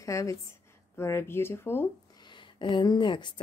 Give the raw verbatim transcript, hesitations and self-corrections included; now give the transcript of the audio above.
Have it's very beautiful. Uh, next.